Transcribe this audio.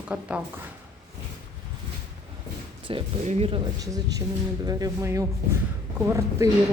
Так. Це я перевірила, чи зачинені двері в мою квартиру.